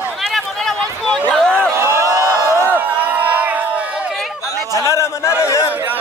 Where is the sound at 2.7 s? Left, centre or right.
Right.